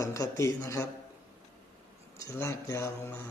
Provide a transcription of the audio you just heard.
สังฆาฏินะครับ จะลากยาวลงมา